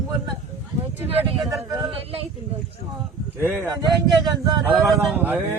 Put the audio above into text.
వచ్చి ఇద్దరు పిల్లలు. ఏం చేశాను సార్?